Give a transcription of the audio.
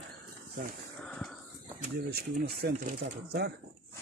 Так, девочки, у нас центр вот так вот так.